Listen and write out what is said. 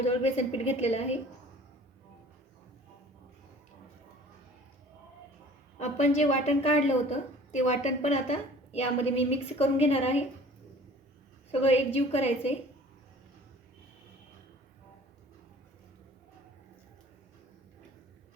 जवळ बेसन पीठ घेतलेलं आहे. आपण जे वाटण काढलं होतं ते वाटण पण आता यामध्ये मी मिक्स करून घेणार आहे. सगळं एकजीव करायचं आहे.